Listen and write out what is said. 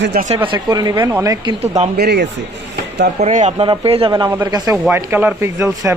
যাচাই বাছাই করে নেবেন, অনেক কিন্তু দাম বেড়ে গেছে। তারপরে আপনারা পেয়ে যাবেন আমাদের কাছে white colour pixel 7।